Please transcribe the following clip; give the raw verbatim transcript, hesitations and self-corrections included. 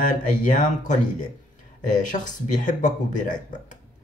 أيام قليلة. شخص بيحبك وبيراقبك.